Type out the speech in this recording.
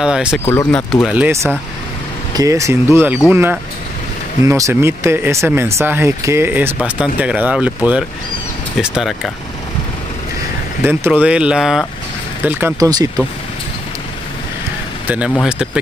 Ese color naturaleza que sin duda alguna nos emite ese mensaje que es bastante agradable poder estar acá. Dentro del cantoncito tenemos este